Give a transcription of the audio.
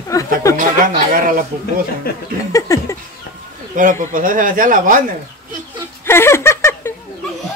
Está con más ganas, agarra la pupusa. Pero para pasarse hacia la banner.